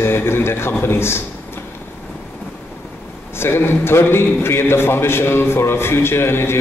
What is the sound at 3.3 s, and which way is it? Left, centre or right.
A man's voice, left.